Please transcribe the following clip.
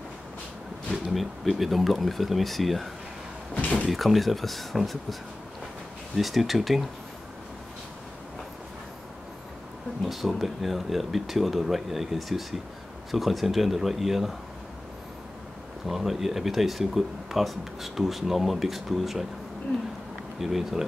Wait, let me wait, don't block me first. Let me see. You come this side first. Come this side first. Is it still tilting? Not so bad. Yeah, a bit tilt on the right. Yeah, you can still see. So concentrate on the right ear lah. Oh, right ear. Appetite is still good. Pass stools, normal big stools, right? Urine is alright.